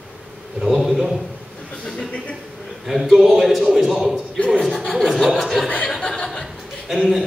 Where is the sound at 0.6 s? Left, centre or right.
Centre.